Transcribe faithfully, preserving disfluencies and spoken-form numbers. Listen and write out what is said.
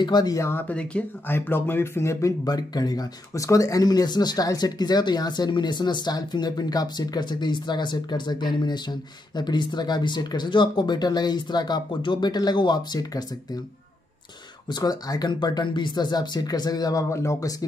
एक बाद यहाँ पे देखिए ऐप लॉक में भी फिंगरप्रिंट वर्क करेगा। उसके बाद animation style set कीजिएगा तो यहाँ से animation style fingerprint का आप सेट कर सकते हैं, इस तरह का सेट कर सकते हैं एनिमेशन, या फिर इस तरह का भी सेट कर सकते हैं, जो आपको बेटर लगे इस तरह का आपको जो बेटर लगे वो आप सेट कर सकते हैं। उसके बाद आइकन पैटर्न भी इस तरह से आप सेट कर सकते हैं जब आप लॉक स्क्रीन।